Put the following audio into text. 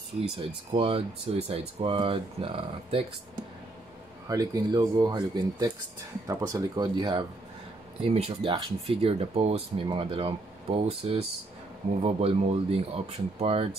Suicide Squad, Suicide Squad na text, Harley Quinn logo, Harley Quinn text. Tapos sa likod you have image of the action figure, the pose, may mga dalawang poses, movable molding option parts.